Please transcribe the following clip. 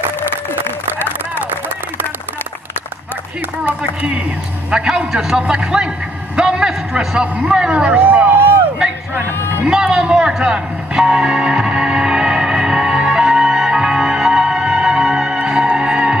And now, ladies and gentlemen, the keeper of the keys, the Countess of the Clink, the mistress of Murderer's Row, Matron Mama Morton.